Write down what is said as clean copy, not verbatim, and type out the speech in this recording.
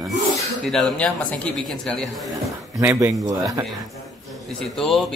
Di dalamnya Mas Hengki bikin sekalian. Nebeng gua. Di situ.